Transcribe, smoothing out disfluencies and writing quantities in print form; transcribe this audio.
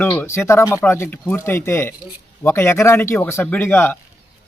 Sitarama project పూర్తయితే ఒక ఎకరానికి ఒక సభ్యుడిగా.